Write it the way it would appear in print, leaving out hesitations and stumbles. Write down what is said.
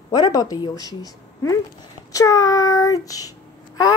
What about the Yoshis? Hmm? Charge!